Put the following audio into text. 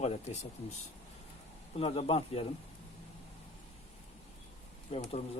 Bu kadar tesisatımız. Bunları da bantlayalım. Ve motorumuzu.